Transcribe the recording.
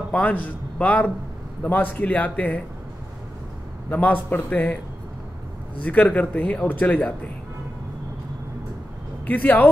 5 बार नमाज के लिए आते हैं, नमाज पढ़ते हैं, जिक्र करते हैं और चले जाते हैं। किसी और।